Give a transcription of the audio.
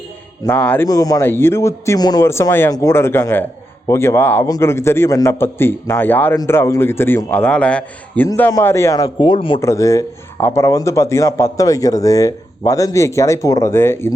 நான் அறிமுகமான 23 வருஷமாக என் கூட இருக்காங்க. ஓகேவா? அவங்களுக்கு தெரியும் என்னை பற்றி, நான் யார் என்று அவங்களுக்கு தெரியும். அதனால் இந்த மாதிரியான கோல் மூட்டுறது, அப்புறம் வந்து பார்த்திங்கன்னா பற்ற வைக்கிறது, வதந்தியை கிளப்பி விடுறது,